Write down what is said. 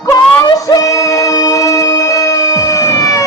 Kaushik!